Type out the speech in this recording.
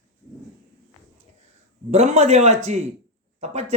ब्रह्मदेवाची तपश्चर्या.